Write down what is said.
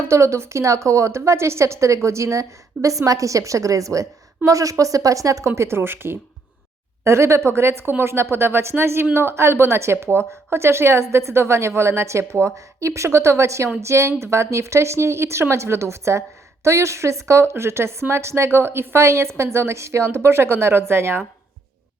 Do lodówki na około 24 godziny, by smaki się przegryzły. Możesz posypać natką pietruszki. Rybę po grecku można podawać na zimno albo na ciepło, chociaż ja zdecydowanie wolę na ciepło, i przygotować ją dzień, 2 dni wcześniej i trzymać w lodówce. To już wszystko. Życzę smacznego i fajnie spędzonych świąt Bożego Narodzenia.